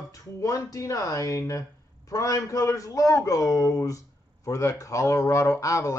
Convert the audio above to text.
29 Prime Colors logos for the Colorado Avalanche.